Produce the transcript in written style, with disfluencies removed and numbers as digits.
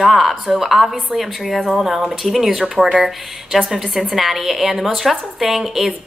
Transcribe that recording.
Job. So obviously, I'm sure you guys all know, I'm a TV news reporter, just moved to Cincinnati, and the most stressful thing is